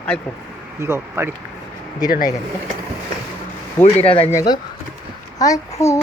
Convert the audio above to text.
아이고, 이거 빨리 내려놔야겠네. 뭘 내려놨냐고요? 아이고.